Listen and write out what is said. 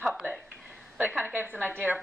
Public. But it kind of gave us an idea of